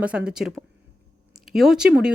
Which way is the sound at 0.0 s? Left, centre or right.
Centre.